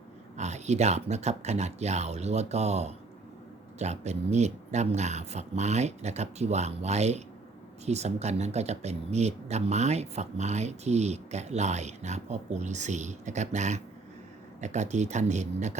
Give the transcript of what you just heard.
อีดาบนะครับขนาดยาวหรือว่าก็ จะเป็นมีดด้ามงาฝักไม้นะครับที่วางไว้ ที่สำคัญนั้นก็จะเป็นมีดด้ามไม้ฝักไม้ที่แกะลายนะพ่อปู่ฤาษีนะครับนะ และก็ที่ท่านเห็นนะ